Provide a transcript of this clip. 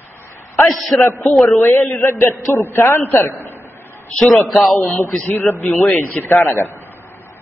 Ashrakuu, warra weeli raggat tur kaan tark, shurakaa'ahum, muk isiin Rabbiin weelchit kaan agarte.